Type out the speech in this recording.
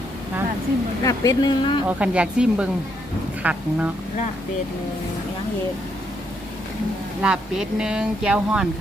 ฮะ ลาบเป็ดหนึ่งเนาะ โอ้คันอยากซิมเบิ่งคักเนาะ ลาบเป็ดหนึ่งยังอีก ลาบเป็ดหนึ่งแจ่วฮ้อน